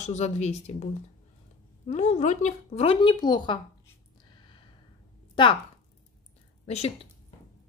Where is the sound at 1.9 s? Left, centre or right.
Left.